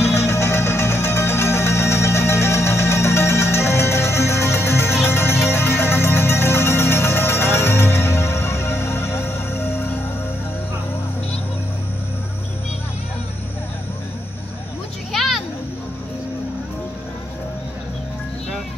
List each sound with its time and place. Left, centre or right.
0.1 s music: left
15.1 s children playing: centre